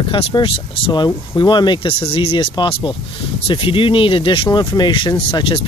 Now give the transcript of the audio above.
Customers, so we want to make this as easy as possible. So if you do need additional information such as